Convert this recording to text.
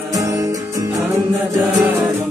Ang nadarama.